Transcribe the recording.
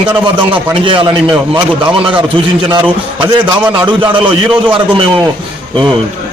కంకణబద్ధంగా పనిచేయాలని మాకు దామన్న గారు సూచించినారు. అదే దామన్న అడుగుజాడలో ఈ రోజు వరకు మేము.